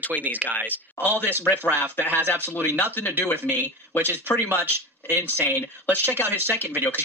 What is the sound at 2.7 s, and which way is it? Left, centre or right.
Speech, left.